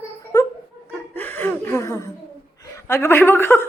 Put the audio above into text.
अगं बाई, बघ.